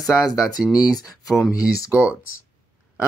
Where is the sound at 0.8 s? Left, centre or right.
Left.